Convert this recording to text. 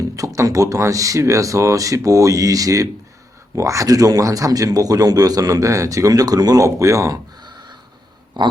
촉당 보통 한 10에서 15, 20, 뭐 아주 좋은 거 한 30, 뭐 그 정도였었는데 지금 이제 그런 건 없고요. 아,